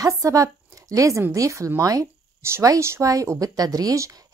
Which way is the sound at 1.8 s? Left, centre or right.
Right.